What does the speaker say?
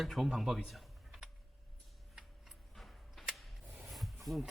좋은 방법이죠.